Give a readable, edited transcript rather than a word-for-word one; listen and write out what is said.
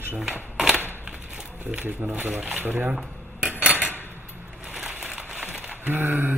Że to jest jednorazowa historia.